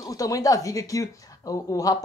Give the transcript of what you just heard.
O tamanho da viga que o rapaz.